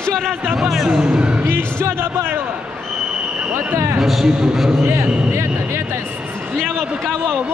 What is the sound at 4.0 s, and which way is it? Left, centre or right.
Speech, centre.